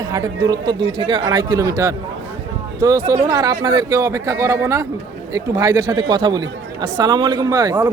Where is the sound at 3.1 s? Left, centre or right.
Centre.